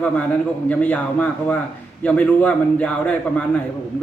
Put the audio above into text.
ประมาณนั้นก็คงจะไม่ยาวมากเพราะว่ายังไม่รู้ว่ามันยาวได้ประมาณไหนผม